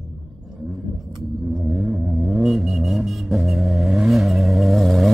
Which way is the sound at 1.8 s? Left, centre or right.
Centre.